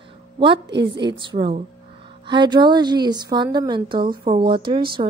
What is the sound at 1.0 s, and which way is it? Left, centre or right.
A woman's voice, right.